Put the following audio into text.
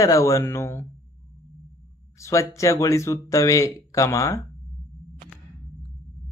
ಪರಿಸರವನ್ನು ಸ್ವಚ್ಛಗೊಳಿಸುತ್ತವೆ, ಕಮ.